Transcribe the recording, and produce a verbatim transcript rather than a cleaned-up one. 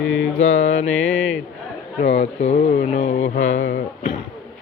গানের রতনহার।